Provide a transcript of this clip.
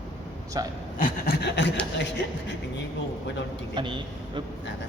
ใช่ เอ้ยอย่างนี้งูไม่โดนจริงดิ อันนี้ปึ๊บ อ่าแต่